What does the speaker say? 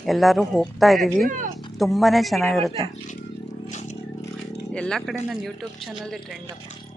ಎಲ್ಲರೂ ಹೋಗ್ತಾ ಇದ್ದೀವಿ. ತುಂಬಾ ಚೆನ್ನಾಗಿರುತ್ತೆ. ಎಲ್ಲ ಕಡೆ ನನ್ನ ಯೂಟ್ಯೂಬ್ ಚಾನಲ್ದೇ ಟ್ರೆಂಡಪ್ಪ.